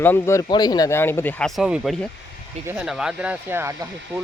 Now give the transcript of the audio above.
લમદોર પડી છે ને, આની બધી હાસવવી પડી છે. કે છે ને વાદળા ત્યાં આગાહી ફૂલ.